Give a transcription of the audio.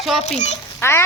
Shopping.